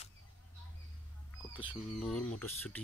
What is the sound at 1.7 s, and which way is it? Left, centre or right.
Speech, centre.